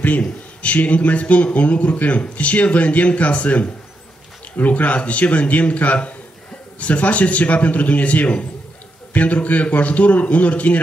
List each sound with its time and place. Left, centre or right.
0.2 s a man's voice: left